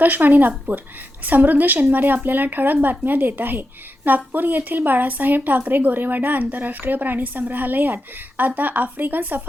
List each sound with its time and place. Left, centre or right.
0.0 s a woman's voice: right